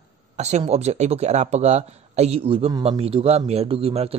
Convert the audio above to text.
ꯑꯁꯦꯡꯕ ꯑꯣꯕꯖꯦꯛ ꯑꯩꯕꯨꯒꯤ ꯑꯔꯥꯞꯄꯒ ꯑꯩꯒꯤ ꯎꯔꯤꯕ ꯃꯃꯤꯗꯨꯒ ꯃꯤꯔꯔꯗꯨꯒꯤ ꯃꯔꯛꯇ।